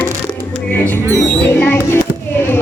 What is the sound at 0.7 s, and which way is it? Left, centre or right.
Music, left.